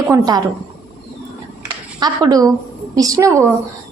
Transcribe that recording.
చేరుకుంటారు. అప్పుడు విష్ణువు.